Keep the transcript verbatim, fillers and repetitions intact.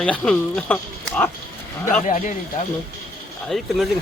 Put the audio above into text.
Adi, adi, adi, adi. Ay, kena.